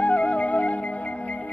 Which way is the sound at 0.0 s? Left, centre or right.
Left.